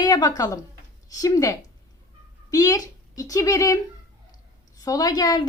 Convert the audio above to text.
B'ye bakalım. Şimdi 1, 2 birim sola geldim.